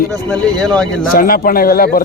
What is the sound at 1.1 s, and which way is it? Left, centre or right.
Speech, left.